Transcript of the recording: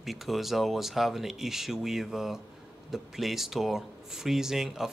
because I was having an issue with the Play Store freezing.